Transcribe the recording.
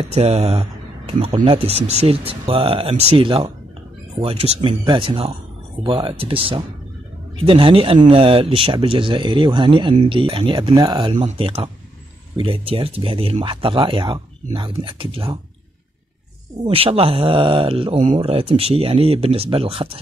كما قلنا تيسمسيلت وأمسيلة وجزء من باتنا وتبسة. إذن هنيئا للشعب الجزائري وهنيئا يعني أبناء المنطقة ولاية تيارت بهذه المحطة الرائعة، نعاود نأكد لها، وإن شاء الله الأمور تمشي يعني بالنسبة للخط.